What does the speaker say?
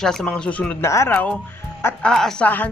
Siya sa mga susunod na araw at aasahan.